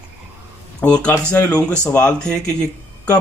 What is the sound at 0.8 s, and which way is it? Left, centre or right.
Speech, centre.